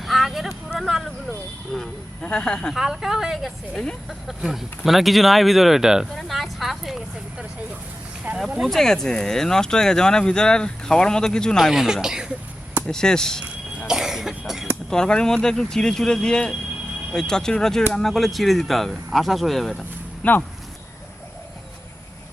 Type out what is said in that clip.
আগের পুরনো আলুগুলো হালকা হয়ে গেছে। মানে কিছু নাই ভিতরে এটার। ভিতরে না, ছাঁচ হয়ে গেছে ভিতরে সেই। হ্যাঁ, পচে গেছে, নষ্ট হয়ে গেছে, মানে ভিতরে আর খাওয়ার মতো কিছু নাই বন্ধুরা, এ শেষ। তরকারির মধ্যে একটু চিড়ে চুড়ে দিয়ে ওই চচ্চড়ি টচড়ি রান্না করলে চিড়ে দিতে হবে, আশ্বাস হয়ে যাবে এটা। নাও।